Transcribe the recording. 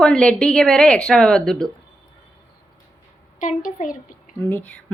ಒಂದು ಲಡ್ಡಿಗೆ ಬೇರೆ ಎಕ್ಸ್ಟ್ರಾ ದುಡ್ಡು. 25 ರುಪಿ.